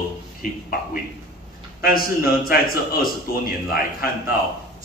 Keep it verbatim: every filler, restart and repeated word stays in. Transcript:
去别位。但是呢，在这二十多年来，看到。